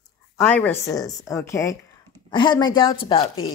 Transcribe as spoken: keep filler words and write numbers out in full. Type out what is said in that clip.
Irises, okay? I had my doubts about these.